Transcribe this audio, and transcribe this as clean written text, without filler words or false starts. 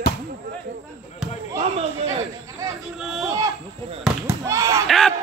¡Vamos, güey!